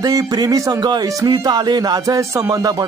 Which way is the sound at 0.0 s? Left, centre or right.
Right.